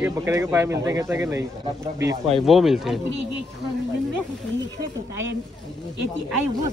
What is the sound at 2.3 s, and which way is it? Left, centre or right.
Speech, centre.